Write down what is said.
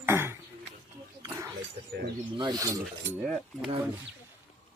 கொஞ்சம் முன்னாடி வந்துருச்சு.